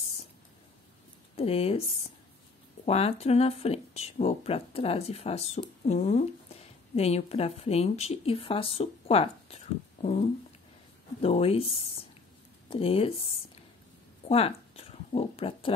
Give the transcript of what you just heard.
3, 4 na frente. Vou pra trás e faço 1, venho pra frente e faço 4. 1, 2, 3, 4. Vou pra trás.